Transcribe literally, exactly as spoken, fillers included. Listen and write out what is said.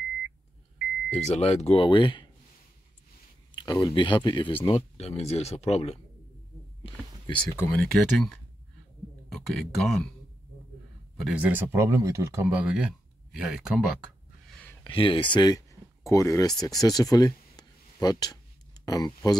If the light go away, I will be happy. If it's not, that means there is a problem. You see communicating. Okay, it gone. But if there is a problem, it will come back again. Yeah, it come back. Here it say code erased successfully, but I'm positive.